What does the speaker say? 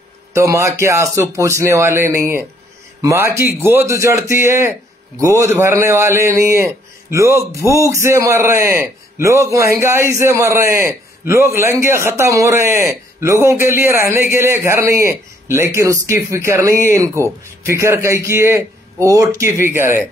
तो माँ के आंसू पोंछने वाले नहीं है। माँ की गोद उजड़ती है, गोद भरने वाले नहीं है। लोग भूख से मर रहे हैं, लोग महंगाई से मर रहे हैं, लोग लंगे खत्म हो रहे हैं, लोगों के लिए रहने के लिए घर नहीं है, लेकिन उसकी फिक्र नहीं है इनको। फिक्र कहीं की है? वोट की फिक्र है।